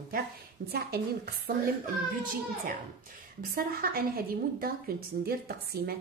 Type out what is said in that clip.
نتاع اني نقسم لهم ال budget نتاعهم. بصراحة أنا هذه مده كنت ندير تقسيمات.